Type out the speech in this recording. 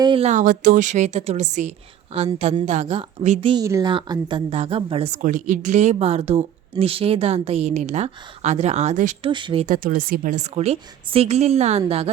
ಇಲ್ಲ ಅವತ್ತು ಶ್ವೇತ ತುಳಸಿ ಅಂತಂದಾಗ, ವಿಧಿ ಇಲ್ಲ ಅಂತಂದಾಗ ಬಳಸ್ಕೊಳ್ಳಿ. ಇಡಲೇಬಾರ್ದು, ನಿಷೇಧ ಅಂತ ಏನಿಲ್ಲ. ಆದರೆ ಆದಷ್ಟು ಶ್ವೇತ ತುಳಸಿ ಬಳಸ್ಕೊಳ್ಳಿ. ಸಿಗಲಿಲ್ಲ ಅಂದಾಗ.